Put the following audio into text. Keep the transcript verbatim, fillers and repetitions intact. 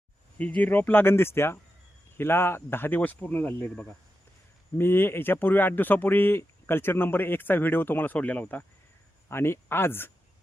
ही जी रोप लागण दिसत्या, हिला दहा दिवस पूर्ण झालेले आहेत बघा. मी याच्यापूर्वी आठ दिवसापूर्वी कल्चर नंबर एकचा व्हिडिओ तुम्हाला सोडलेला होता आणि आज.